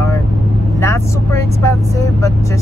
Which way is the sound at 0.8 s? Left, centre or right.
Centre.